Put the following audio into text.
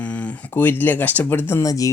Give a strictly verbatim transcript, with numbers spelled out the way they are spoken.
കുവൈറ്റിലെ കഷ്ടപ്പെടുത്തുന്ന ജീവി.